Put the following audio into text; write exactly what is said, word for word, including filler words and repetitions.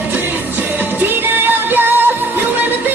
ဒီတရားပြလူတွေမသိ။